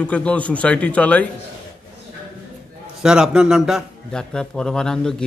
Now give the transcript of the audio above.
Educational society চালাই। Sir, আপনার নামটা? ডাক্তার পরমানন্দ।